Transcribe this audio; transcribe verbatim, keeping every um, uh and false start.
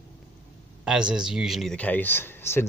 As is usually the case, since